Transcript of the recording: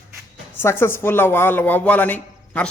Successful అవ్వాలని.